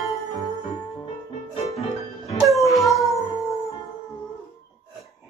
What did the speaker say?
(no speech)